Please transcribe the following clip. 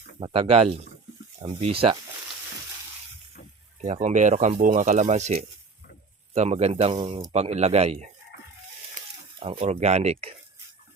Matagal ang bisa. Kaya kung meron kang bunga kalamansi, ito magandang pang-ilagay. Ang organic.